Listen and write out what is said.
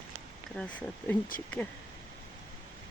Красотунчики.